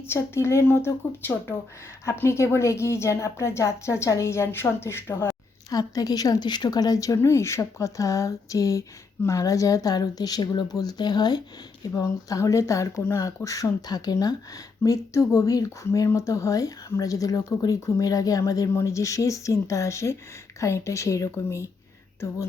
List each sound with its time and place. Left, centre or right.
0.1 s a woman's voice: left
5.7 s speech: left
7.2 s a woman's voice: left
11.9 s speech: left
14.8 s a woman's voice: left